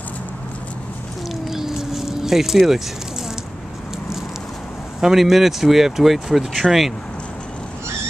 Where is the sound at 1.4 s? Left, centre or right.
Centre.